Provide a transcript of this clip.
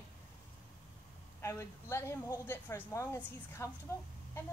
I would let him hold it for as long as he's comfortable, and